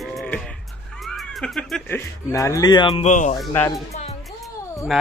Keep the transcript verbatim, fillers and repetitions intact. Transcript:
ନାଲି ଆମ୍ବ, ନାଲି।